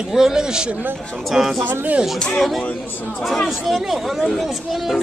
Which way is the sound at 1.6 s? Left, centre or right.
Right.